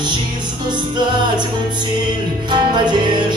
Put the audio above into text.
Отчизну сдать в утиль надежду.